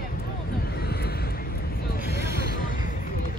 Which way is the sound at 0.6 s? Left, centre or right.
Left.